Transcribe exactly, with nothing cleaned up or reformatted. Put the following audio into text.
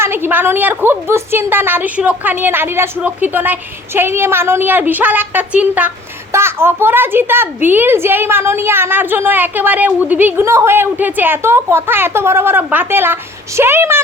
মানে কি? মাননীয়ার খুব দুশ্চিন্তা নারী সুরক্ষা নিয়ে, নারীরা সুরক্ষিত নয়, সেই নিয়ে মাননীয়ার বিশাল একটা চিন্তা। তা অপরাজিতা বিল যেই মাননীয় আনার জন্য একেবারে উদ্বিগ্ন হয়ে উঠেছে, এত কথা, এত বড় বড় বাতেলা, সেই।